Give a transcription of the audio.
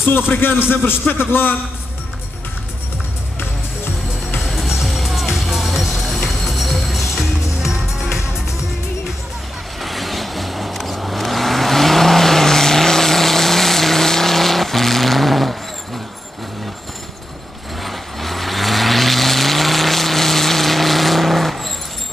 Sul-africano sempre espetacular.